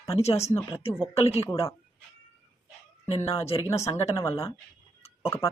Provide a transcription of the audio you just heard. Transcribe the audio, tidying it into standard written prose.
పని చేస్తున్న ప్రతి ఒక్కరికి కూడా నిన్న జరిగిన సంఘటన వల్ల ఒక పక్క.